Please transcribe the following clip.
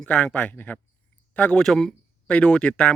กลางไปนะครับ ถ้าคุณผู้ชมไปดูติดตาม